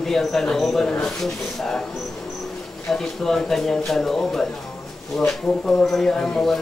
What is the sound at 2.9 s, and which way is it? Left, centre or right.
Speech, centre.